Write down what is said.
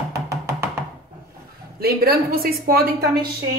Lembrando que vocês podem estar mexendo.